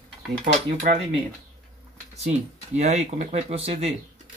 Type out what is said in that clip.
Tem potinho para alimento. Sim, e aí, como é que vai proceder?